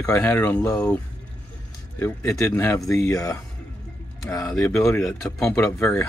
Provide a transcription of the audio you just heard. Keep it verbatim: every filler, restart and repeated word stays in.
I had it on low. It, it didn't have the, uh, uh, the ability to, to pump it up very